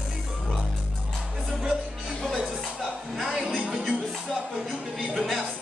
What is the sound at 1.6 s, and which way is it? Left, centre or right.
Music, right.